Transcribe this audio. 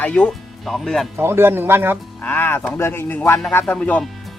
อายุ 2 เดือน 2 เดือน 1 วันครับ 2 เดือนอีก 1 วันนะครับท่านผู้ชม